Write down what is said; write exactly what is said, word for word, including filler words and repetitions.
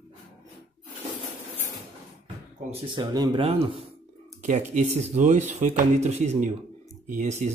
Como se saiu. Lembrando que aqui, esses dois foi com a Nitro X mil e esses